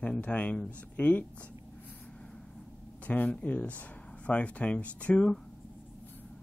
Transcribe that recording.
10 times 8. 10 is 5 times 2.